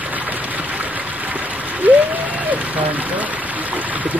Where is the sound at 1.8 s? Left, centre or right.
Right.